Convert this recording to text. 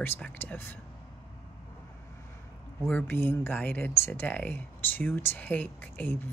Perspective. We're being guided today to take a